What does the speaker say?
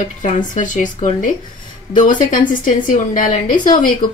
Transfer చేసుకోండి. Dosa consistency ఉండాలండి. So మీకు